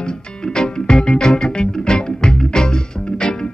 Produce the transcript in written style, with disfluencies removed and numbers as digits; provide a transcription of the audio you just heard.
(no speech)